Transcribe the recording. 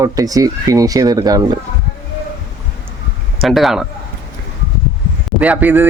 ഒട്ടിച്ച് ഫിനിഷ് ചെയ്തെടുക്കാനുണ്ട്. എന്നിട്ട് കാണാം. അപ്പോൾ ഇത്.